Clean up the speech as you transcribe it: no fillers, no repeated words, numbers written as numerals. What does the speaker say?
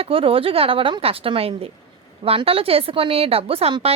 రోజు గడవడం కష్టమైంది. వంటలు చేసుకొని డబ్బు.